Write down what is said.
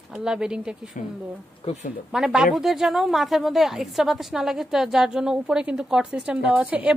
আল্লাহ, বেডিংটা কি সুন্দর, খুব সুন্দর। মানে বাবুদের যেন মাথার মধ্যে এক্সট্রা বাতাস না লাগে, যার জন্য উপরে কিন্তু কট সিস্টেম দেওয়া আছে।